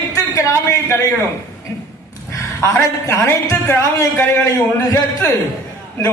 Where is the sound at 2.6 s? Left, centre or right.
Left.